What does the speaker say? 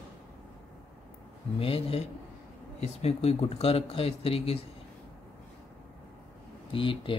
मेज है, इसमें कोई गुटखा रखा है इस तरीके से। ये।